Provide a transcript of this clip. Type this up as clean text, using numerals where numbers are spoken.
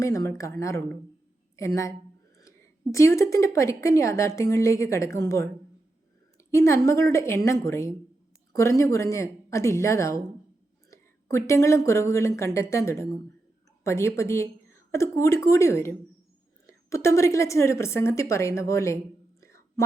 നമ്മൾ കാണാറുള്ളൂ. എന്നാൽ ജീവിതത്തിന്റെ പരുക്കൻ യാഥാർത്ഥ്യങ്ങളിലേക്ക് കടക്കുമ്പോൾ ഈ നന്മകളുടെ എണ്ണം കുറയും. കുറഞ്ഞു കുറഞ്ഞ് അതില്ലാതാവും. കുറ്റങ്ങളും കുറവുകളും കണ്ടെത്താൻ തുടങ്ങും. പതിയെ പതിയെ അത് കൂടിക്കൂടി വരും. പുത്തമ്പുരയ്ക്കലച്ഛൻ ഒരു പ്രസംഗത്തിൽ പറയുന്ന പോലെ,